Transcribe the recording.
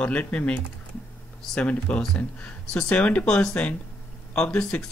Or let me make 70%. So 70% of the